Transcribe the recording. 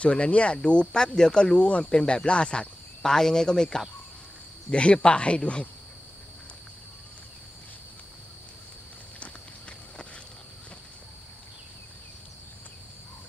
ส่วนอันเนี้ยดูแป๊บเดียวก็รู้ว่ามันเป็นแบบล่าสัตว์ปลายังไงก็ไม่กลับ เดี๋ยวจะปลาให้ดู